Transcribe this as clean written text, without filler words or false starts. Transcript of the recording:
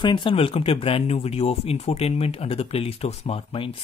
Friends, and welcome to a brand new video of infotainment under the playlist of SmartMinds.